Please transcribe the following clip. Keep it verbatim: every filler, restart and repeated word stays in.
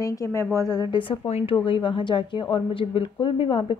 कि मैं बहुत ज़्यादा डिसअपॉइंट हो गई वहाँ जाके और मुझे बिल्कुल भी वहाँ पे।